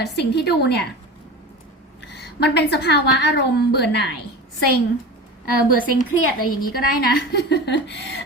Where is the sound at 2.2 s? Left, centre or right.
Left.